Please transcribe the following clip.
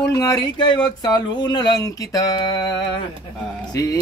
Ngari kay magsalu na lang kita. Si.